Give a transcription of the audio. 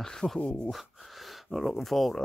Oh, not looking forward to